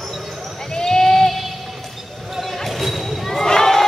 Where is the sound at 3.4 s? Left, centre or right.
Centre.